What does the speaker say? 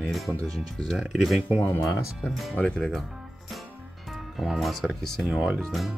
Nele quando a gente quiser. Ele vem com uma máscara, olha que legal. Com uma máscara aqui sem olhos, né?